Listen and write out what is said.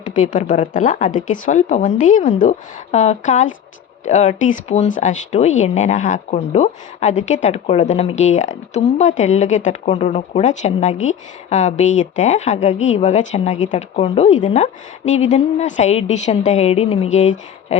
Paper ಬರುತ್ತಲ್ಲ, ಅದಕ್ಕೆ ಸ್ವಲ್ಪ ಒಂದೇ ಒಂದು ಕಾಲು ಟೀ ಸ್ಪೂನ್ಸ್ ಅಷ್ಟು ಎಣ್ಣೆನ ಹಾಕ್ಕೊಂಡು ಅದಕ್ಕೆ ತಟ್ಕೊಳ್ಳೋದು. ನಮಗೆ ತುಂಬ ತೆಳ್ಳಗೆ ತಟ್ಕೊಂಡ್ರೂ ಕೂಡ ಚೆನ್ನಾಗಿ ಬೇಯುತ್ತೆ. ಹಾಗಾಗಿ ಇವಾಗ ಚೆನ್ನಾಗಿ ತಟ್ಕೊಂಡು ನೀವು ಇದನ್ನು ಸೈಡ್ ಡಿಶ್ ಅಂತ ಹೇಳಿ ನಿಮಗೆ.